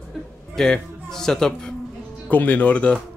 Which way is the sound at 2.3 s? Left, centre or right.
Left.